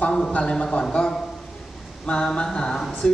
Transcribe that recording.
ความผูกพันอะไรมาก่อนก็ มาหาซื้อ